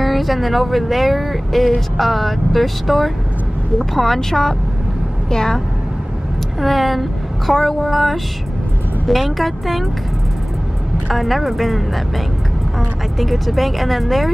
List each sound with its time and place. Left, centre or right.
0.0 s a woman's voice: centre; by 5.6 s left
6.6 s a woman's voice: centre
11.1 s speech: centre
13.2 s speech: centre